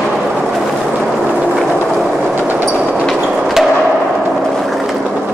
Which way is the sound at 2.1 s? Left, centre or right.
Centre.